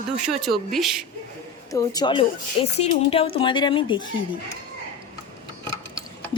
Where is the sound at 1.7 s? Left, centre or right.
Centre.